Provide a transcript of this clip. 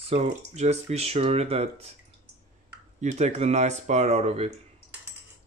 So just be sure that you take the nice part out of it.